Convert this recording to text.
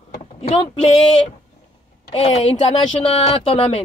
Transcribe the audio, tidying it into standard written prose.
You don't play international tournament.